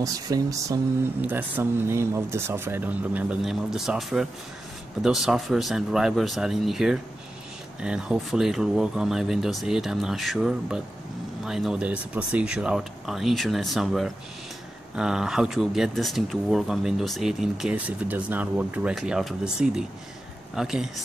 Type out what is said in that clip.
Stream, that's some name of the software. I don't remember the name of the software, but those softwares and drivers are in here, and hopefully it will work on my Windows 8. I'm not sure, but I know there is a procedure out on internet somewhere how to get this thing to work on Windows 8 in case if it does not work directly out of the CD. Okay.